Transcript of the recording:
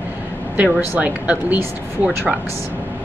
There was like at least 4 trucks.